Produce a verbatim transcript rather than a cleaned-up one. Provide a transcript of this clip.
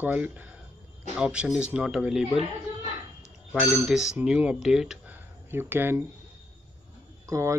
Call option is not available, while in this new update you can call.